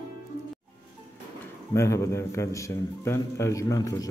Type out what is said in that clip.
Merhaba değerli kardeşlerim. Ben Ercüment Hoca.